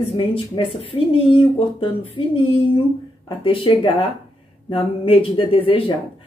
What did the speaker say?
Simplesmente começa fininho, cortando fininho, até chegar na medida desejada.